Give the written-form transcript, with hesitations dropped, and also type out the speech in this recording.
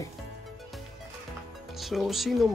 So, sino